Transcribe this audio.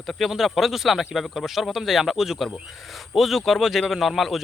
তো প্রিয় বন্ধুরা, ফরজ গোসল আমরা কীভাবে করবো? সর্বপ্রথম যাই আমরা উজু করব। উজু করব যেভাবে নর্মাল উজু।